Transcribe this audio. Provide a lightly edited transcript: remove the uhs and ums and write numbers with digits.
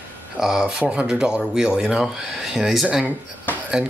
$400 wheel, you know? He's